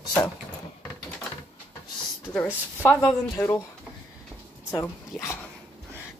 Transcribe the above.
So, there was 5 of them total. So, yeah.